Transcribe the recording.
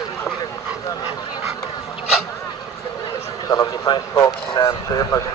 Szanowni Państwo, miałem przyjemność